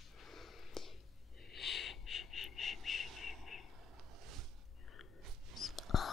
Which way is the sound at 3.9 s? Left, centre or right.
Right.